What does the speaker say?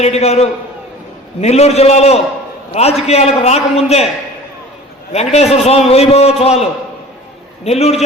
రెడ్డి గారు నెల్లూరు జిల్లాలో రాజకీయాలకు రాకముందే వెంకటేశ్వర స్వామి వైభవోత్సవాలు నెల్లూరు.